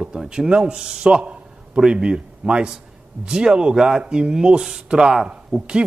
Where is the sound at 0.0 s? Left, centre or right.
Centre.